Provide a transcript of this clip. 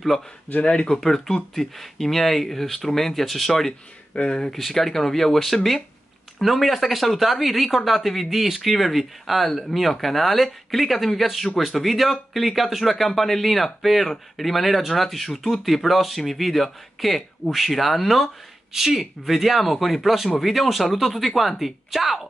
Generico per tutti i miei strumenti, accessori che si caricano via USB. Non mi resta che salutarvi, ricordatevi di iscrivervi al mio canale, cliccate mi piace su questo video, cliccate sulla campanellina per rimanere aggiornati su tutti i prossimi video che usciranno. Ci vediamo con il prossimo video, un saluto a tutti quanti, ciao!